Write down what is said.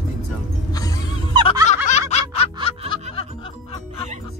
Dințel.